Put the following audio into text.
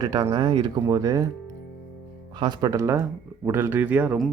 விட்டுட்டாங்க. இருக்கும்போது ஹாஸ்பிட்டலில் உடல் ரீதியாக ரொம்ப.